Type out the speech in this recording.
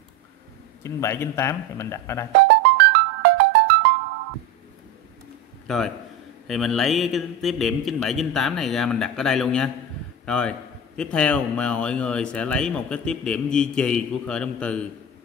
97 98 thì mình đặt ở đây. Rồi thì mình lấy cái tiếp điểm 97 98 này ra mình đặt ở đây luôn nha. Rồi tiếp theo mọi người sẽ lấy một cái tiếp điểm duy trì của khởi động từ.